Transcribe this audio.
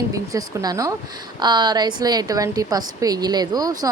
దించేసుకున్నాను. ఆ రైస్లో ఎటువంటి పసుపు వేయలేదు. సో.